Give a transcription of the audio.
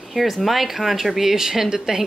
Here's my contribution to